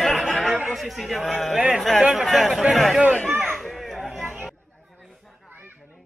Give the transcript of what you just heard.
Posisinya. Sukses, sukses, sukses.